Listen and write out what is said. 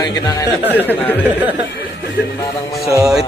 Kinakain na namin. Parang mga So,